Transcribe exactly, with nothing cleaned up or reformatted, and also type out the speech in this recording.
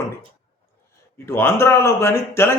ఇటు ఆంధ్రాలో కానీ తెలంగాణ.